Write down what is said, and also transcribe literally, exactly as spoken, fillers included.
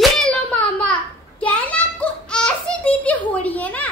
ये लो मामा, कहना आपको ऐसी दीदी हो रही है ना।